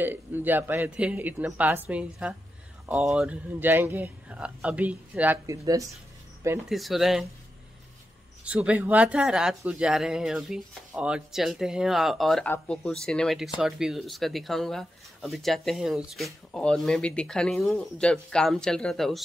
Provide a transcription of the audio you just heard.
जा पाए थे, इतना पास में ही था। और जाएंगे अभी रात के 10:35 हो रहे हैं, सुबह हुआ था, रात को जा रहे हैं अभी। और चलते हैं और आपको कुछ सिनेमैटिक शॉट भी उसका दिखाऊंगा। अभी जाते हैं उस पर, और मैं भी दिखा नहीं हूँ जब काम चल रहा था उस।